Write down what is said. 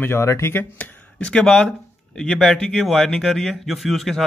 में जा रहा है, ठीक है। इसके बाद ये बैटरी की वायर निकल रही है जो फ्यूज़ के साथ।